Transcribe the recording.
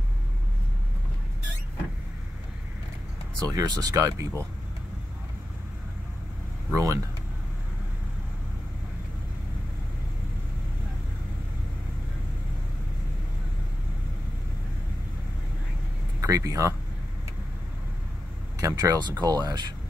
So here's the sky, people. Ruined. Creepy, huh? Chemtrails and coal ash.